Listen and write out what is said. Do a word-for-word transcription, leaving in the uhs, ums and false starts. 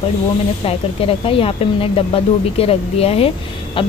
वो मैंने फ्राई करके रखा है। यहाँ पे मैंने डब्बा धो भी के रख दिया है। अब।